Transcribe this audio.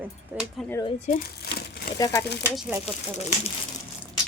তো এখানে রয়েছে, এটা কাটিং করে সেলাই করতে হবে। এই।